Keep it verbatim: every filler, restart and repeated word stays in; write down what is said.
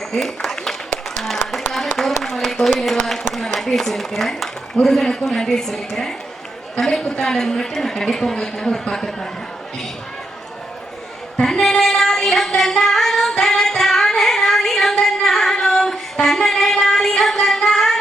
இருக்கு. ஆஹ் அதுக்காக தோரணமலை கோயில் நிர்வாகத்துக்கு நான் நன்றியை சொல்லிக்கிறேன். முருகனுக்கும் நன்றியை சொல்லிக்கிறேன். தமிழ் புத்தாண்டை முன்னிட்டு நான் கண்டிப்பாக உங்களுக்காக ஒரு பாட்டு பாடுறேன். தன்னனாதினம் தன்னானும் தனத்தான நாதினம் தன்னானோ தன்னனாதினம்.